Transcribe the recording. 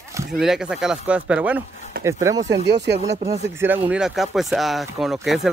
Y tendría que sacar las cosas, pero bueno, esperemos en Dios si algunas personas se quisieran unir acá, pues con lo que es el